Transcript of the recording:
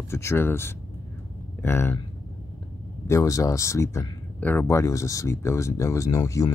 The trailers, and they was all sleeping. Everybody was asleep. There was no human.